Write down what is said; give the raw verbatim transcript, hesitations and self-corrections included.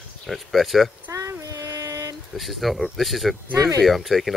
That's better. Taryn. This is not. A, this is a movie I'm taking.